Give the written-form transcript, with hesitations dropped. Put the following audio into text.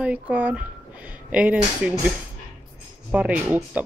Aikaan. Eilen syntyi pari uutta.